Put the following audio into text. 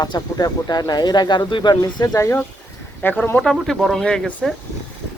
বাচ্চা ফুটায় ফুটায় না। এর আগে আরো দুইবার নিছে। যাই হোক, এখন মোটামুটি বড় হয়ে গেছে।